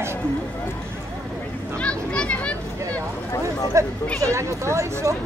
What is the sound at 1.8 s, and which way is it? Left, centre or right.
Children playing, centre.